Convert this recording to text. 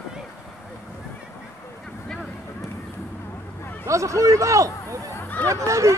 Dat is een goede bal! Met Nelly.